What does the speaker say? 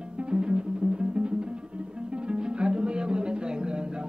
Aduma ye gome sengere nzang.